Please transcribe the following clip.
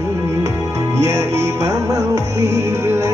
Ya Imam.